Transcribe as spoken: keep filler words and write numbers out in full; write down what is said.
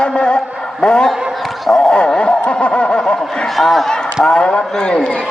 หมกหมกโอ้โห อ่าเอาละครับนี่